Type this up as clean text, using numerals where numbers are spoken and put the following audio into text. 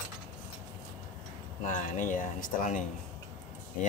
Nah, ini ya, ini setelah nih.